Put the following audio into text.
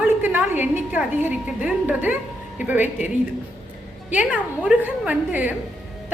நாளுக்கு நாள் எண்ணிக்கை அதிகரிக்குதுன்றது இப்போவே தெரியுது. ஏன்னா முருகன் வந்து